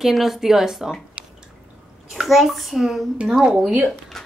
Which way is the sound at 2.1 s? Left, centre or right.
Centre.